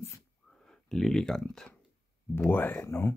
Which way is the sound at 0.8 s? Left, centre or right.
Centre.